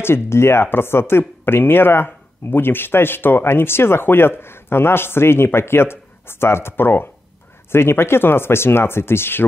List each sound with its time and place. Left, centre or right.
0.0 s speech: left